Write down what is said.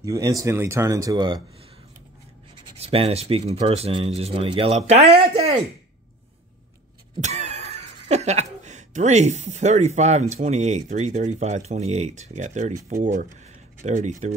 You instantly turn into a Spanish-speaking person and you just want to yell up, "Cállate!" 3, 35 and 28. 3, 35, 28. We got 34, 33.